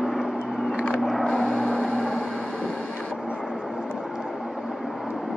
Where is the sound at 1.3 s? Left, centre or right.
Centre.